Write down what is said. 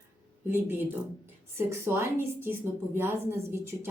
Лібідо. Сексуальність тісно пов'язана з відчуттям.